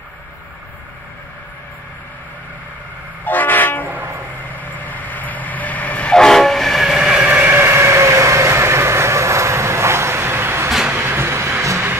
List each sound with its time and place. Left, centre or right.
3.3 s train: left; by 7.2 s centre
7.2 s train: right
10.9 s a sound: right